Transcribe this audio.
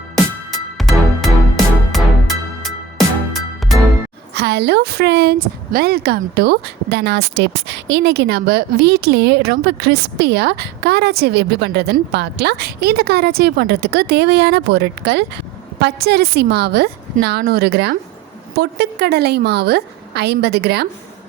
Hello friends, welcome to Dhana's tips. இன்றைக்கி நம்ம வீட்டிலேயே ரொம்ப கிறிஸ்பியாக காராச்சேவ் எப்படி பண்ணுறதுன்னு பார்க்கலாம். இந்த காராச்சேவ் பண்ணுறதுக்கு தேவையான பொருட்கள்: பச்சரிசி மாவு 400 கிராம், பொட்டுக்கடலை மாவு 50 கிராம்.